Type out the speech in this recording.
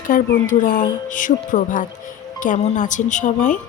নমস্কার বন্ধুরা, সুপ্রভাত। কেমন আছেন সবাই?